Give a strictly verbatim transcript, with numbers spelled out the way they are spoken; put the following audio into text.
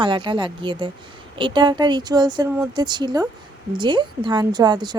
মালাটা লাগিয়ে দেয়। এটা একটা রিচুয়ালসের মধ্যে ছিল যে ধান ছড়াতে।